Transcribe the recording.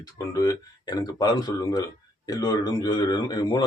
கொண்டு எனக்கு பலன் சொல்லுங்கள். எல்லோரிடம் ஜோதிடரும் மூலம்.